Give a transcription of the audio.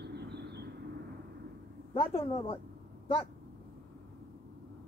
That don't look like that.